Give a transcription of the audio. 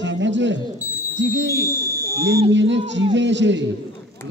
Kamaze, chiki yemyene chive she.